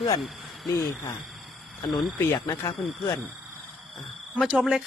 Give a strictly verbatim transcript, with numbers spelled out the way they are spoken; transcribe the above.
พื่อนๆนี่ค่ะ ถนนเปียกนะคะเพื่อนๆอ่ะมาชมเลย